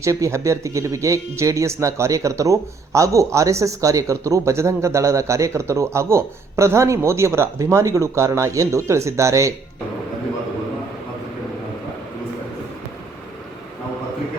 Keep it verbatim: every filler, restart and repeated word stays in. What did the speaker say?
BJP ಅಭ್ಯರ್ಥಿ ಗೆಲುವಿಗೆ ಜೆಡಿಎಸ್ನ ಕಾರ್ಯಕರ್ತರು ಹಾಗೂ ಆರ್ಎಸ್ಎಸ್ ಕಾರ್ಯಕರ್ತರು, ಬಜರಂಗ ದಳದ ಕಾರ್ಯಕರ್ತರು ಹಾಗೂ ಪ್ರಧಾನಿ ಮೋದಿಯವರ ಅಭಿಮಾನಿಗಳು ಕಾರಣ ಎಂದು ತಿಳಿಸಿದ್ದಾರೆ. ಧನ್ಯವಾದಗಳನ್ನು ಪತ್ರಿಕೆ ಮುಖಾಂತರ ತಿಳಿಸ್ತಾ ಇದ್ದೀವಿ. ನಾವು ಪತ್ರಿಕೆ.